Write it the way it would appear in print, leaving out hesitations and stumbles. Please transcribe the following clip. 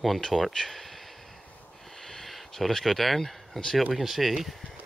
One torch. So let's go down and see what we can see.